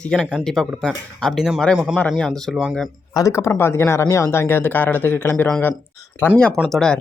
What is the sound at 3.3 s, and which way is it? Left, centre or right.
Speech, left.